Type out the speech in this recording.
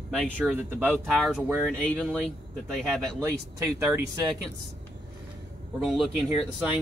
Make sure that the both tires are wearing evenly, that they have at least 230 seconds. We're going to look in here at the same